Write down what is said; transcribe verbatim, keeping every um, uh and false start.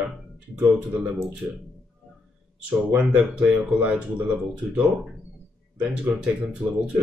To go to the level two. So when the player collides with the level two door, then it's gonna take them to level two.